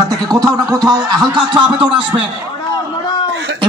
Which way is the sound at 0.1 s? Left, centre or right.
Centre.